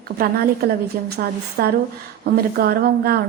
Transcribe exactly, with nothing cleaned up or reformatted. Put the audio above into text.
ప్రణాళికల విజయం సాధిస్తారు. మీరు గౌరవంగా.